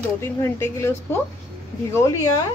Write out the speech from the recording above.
2-3 घंटे के लिए उसको भिगो लिया है।